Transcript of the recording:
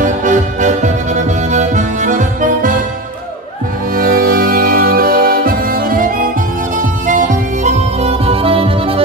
(no speech)